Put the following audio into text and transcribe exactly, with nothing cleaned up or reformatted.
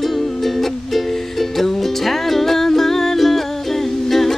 Don't tattle on my love and I.